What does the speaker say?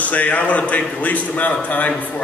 Say, I want to take the least amount of time before